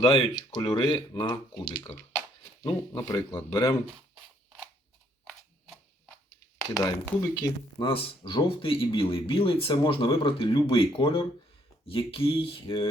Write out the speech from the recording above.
Виглядають кольори на кубиках. Ну, наприклад, беремо, кидаємо кубики, у нас жовтий і білий. Білий — це можна вибрати будь-який кольор, який